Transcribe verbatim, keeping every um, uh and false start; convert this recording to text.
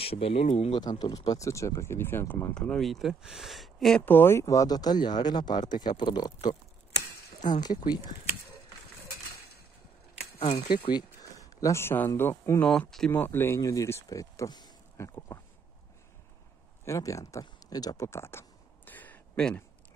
Bello lungo, tanto lo spazio c'è perché di fianco manca una vite, e poi vado a tagliare la parte che ha prodotto, anche qui, anche qui, lasciando un ottimo legno di rispetto. Ecco qua, e la pianta è già potata. Bene.